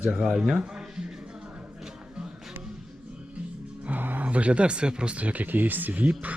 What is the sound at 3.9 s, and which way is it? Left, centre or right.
Music, right.